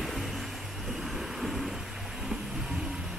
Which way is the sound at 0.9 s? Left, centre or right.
Centre.